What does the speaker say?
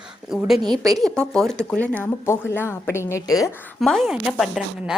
உடனே பெரியப்பா போகிறதுக்குள்ளே நாம் போகலாம் அப்படின்னுட்டு மாயா என்ன பண்ணுறாங்கன்னா,